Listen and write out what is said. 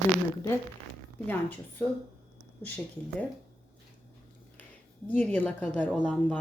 Yanına göre bilançosu bu şekilde. Bir yıla kadar olan var.